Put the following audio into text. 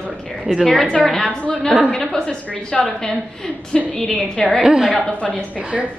Carrots. Carrots are an absolute no. I'm going to post a screenshot of him eating a carrot because I got the funniest picture.